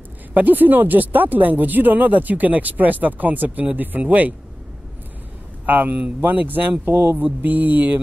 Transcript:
But if you know just that language, you don't know that you can express that concept in a different way. One example would be